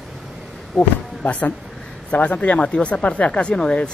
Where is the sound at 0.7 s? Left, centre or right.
Centre.